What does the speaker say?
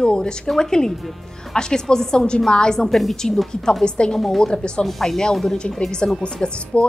Acho que é o equilíbrio. Acho que a exposição demais, não permitindo que talvez tenha uma outra pessoa no painel, durante a entrevista não consiga se expor.